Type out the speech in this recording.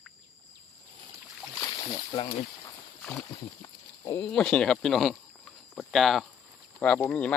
เนี่ยลังนี้ โอ้ยครับพี่น้อง ปากกา ว่าบ่มีมา